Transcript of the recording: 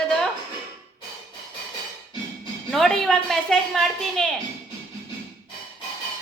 ಅದು ನೋಡಿ, ಇವಾಗ ಮೆಸೇಜ್ ಮಾಡ್ತೀನಿ.